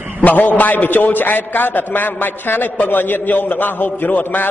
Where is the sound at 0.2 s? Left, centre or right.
Left.